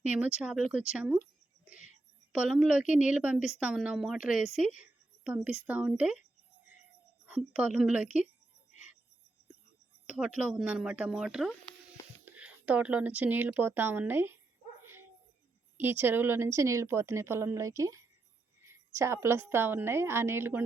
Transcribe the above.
మేము చేపలకు వచ్చాము. పొలంలోకి నీళ్ళు పంపిస్తూ ఉన్నాం. మోటార్ వేసి పంపిస్తూ ఉంటే పొలంలోకి తోటలో ఉందన్నమాట మోటరు. తోటలో నుంచి నీళ్ళు పోతూ ఉన్నాయి. ఈ చెరువులో నుంచి నీళ్ళు పోతున్నాయి పొలంలోకి. చేపలు వస్తూ ఉన్నాయి. ఆ నీళ్ళు.